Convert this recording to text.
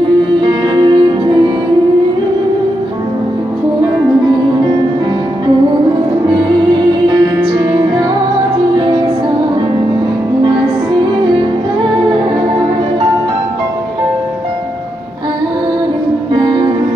깊은 고운 빛은 어디에서 왔을까? 아름다운.